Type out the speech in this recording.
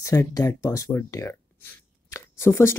set that password there. So first